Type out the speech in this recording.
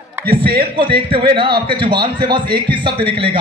ये सेब को देखते हुए ना आपके जुबान से बस एक ही शब्द निकलेगा।